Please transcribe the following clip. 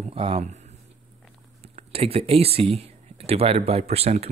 Take the AC divided by percent